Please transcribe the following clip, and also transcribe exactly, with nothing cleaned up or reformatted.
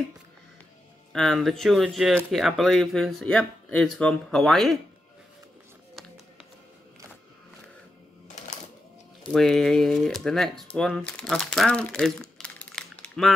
And the tuna jerky, I believe, is, yep, is from Hawaii. We, the next one I've found is